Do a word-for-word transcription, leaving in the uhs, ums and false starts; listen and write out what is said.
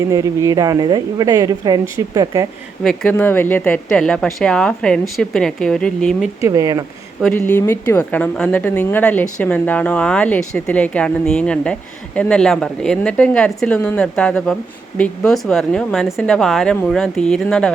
ഒരു വീടാണിത്. ഇവിടെ ഒരു ഫ്രണ്ട്ഷിപ്പൊക്കെ വെക്കുന്നത് വലിയ തെറ്റല്ല. പക്ഷേ ആ ഫ്രണ്ട്ഷിപ്പിനൊക്കെ ഒരു ലിമിറ്റ് വേണം, ഒരു ലിമിറ്റ് വെക്കണം. എന്നിട്ട് നിങ്ങളുടെ ലക്ഷ്യം എന്താണോ ആ ലക്ഷ്യത്തിലേക്കാണ് നീങ്ങേണ്ടത് എന്നെല്ലാം പറഞ്ഞു. എന്നിട്ടും കരച്ചിലൊന്നും നിർത്താത്തപ്പം ബിഗ് ബോസ് പറഞ്ഞു, മനസ്സിന്റെ ഭാരം മുഴുവൻ തീരുന്നിട.